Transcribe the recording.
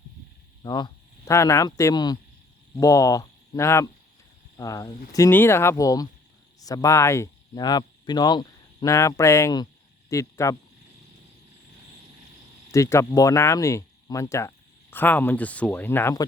เนาะถ้าน้ำเต็ม บ่อนะครับ ทีนี้นะครับผม สบายนะครับ พี่น้องนาแปลงติดกับ บ่อน้ำนี่ มันจะข้าวมันจะสวยน้ำก็